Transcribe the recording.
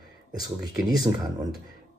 es wirklich genießen kann. Und